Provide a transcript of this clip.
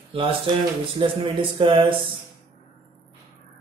Last time which lesson we discussed?